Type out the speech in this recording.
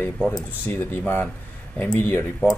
Important to see the demand and media report.